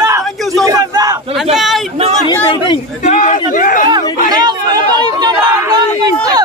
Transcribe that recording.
Thank you so much.